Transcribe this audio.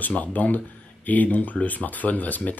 Smartband et donc le smartphone va se mettre